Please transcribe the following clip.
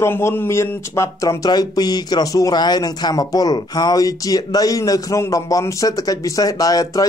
ក្រុមហ៊ុនមានច្បាប់ត្រឹមត្រូវពីក្រសួងរ៉ែនិងថាមពល ហើយជាដីនៅក្នុងតំបន់សេដ្ឋកិច្ចពិសេសដែលត្រូវ